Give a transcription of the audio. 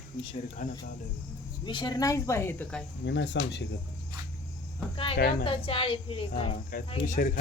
विषारी खाण्यात आलंय. विषारी नाहीच बाई इथं काय. मी नाही सांगू शकत. काय काय नाही. गवताची आळी फिळी काय? हा, काय तर विषारी.